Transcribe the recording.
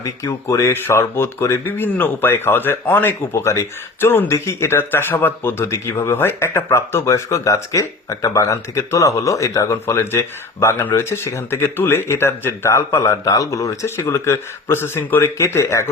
Barbecue করে, শরবত করে বিভিন্ন উপায়ে খাওয়া যায়, অনেক উপকারী। চলুন দেখি এটা চাষাবাদ পদ্ধতি কিভাবে হয়। একটা প্রাপ্তবয়স্ক গাছকে একটা বাগান থেকে তোলা হলো, এই ড্রাগন ফলের যে বাগান রয়েছে সেখান থেকে তুলে এটার যে ডালপালা ডালগুলো রয়েছে সেগুলোকে প্রসেসিং করে কেটে।